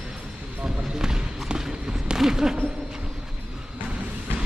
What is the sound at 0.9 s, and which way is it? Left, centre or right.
Run, centre.